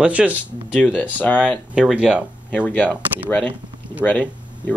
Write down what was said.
Let's just do this, all right? Here we go. Here we go. You ready? You ready? You